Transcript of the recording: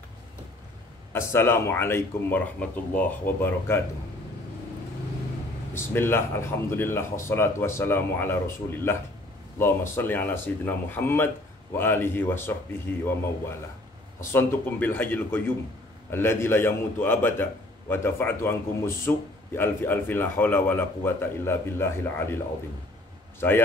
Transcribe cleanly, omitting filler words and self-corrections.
Assalamualaikum warahmatullahi wabarakatuh. Bismillah, alhamdulillah, wassalatu wassalamu ala rasulillah. Allahumma salli ala sayyidina Muhammad wa alihi wa sahbihi wa mawala. Hassantukum bil hayyil qayyum alladzi la yamutu abada wa dafa'tu ankumus su' bi alfi alfi la haula wa la quwata illa billahil aliyil azim. Saya